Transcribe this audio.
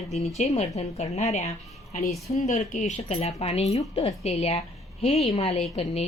मर्दिनीचे मर्दन करणाऱ्या आणि सुंदर केशकलापाने युक्त असलेल्या हे हिमालय कन्ये.